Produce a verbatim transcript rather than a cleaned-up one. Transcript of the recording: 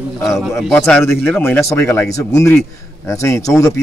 बच्चाहरूदेखि लिएर महिला सबैका लागि छ। गुन्द्री चाहिँ चौध पिस।